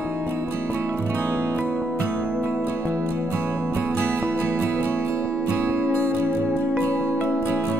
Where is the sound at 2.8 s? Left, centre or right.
Right.